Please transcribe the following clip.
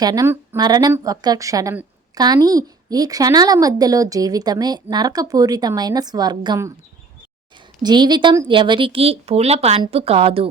క్షణం, మరణం ఒక్క క్షణం. కానీ ఈ క్షణాల మధ్యలో జీవితమే నరకపూరితమైన స్వర్గం. జీవితం ఎవరికీ పూలపాన్పు కాదు.